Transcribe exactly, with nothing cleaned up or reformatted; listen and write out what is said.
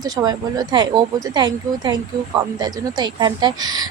তো সবাই বললো ও বলছে thank you thank you কম দেওয়ার জন্য। তো এখানটায়।